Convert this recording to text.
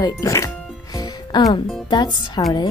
That's how it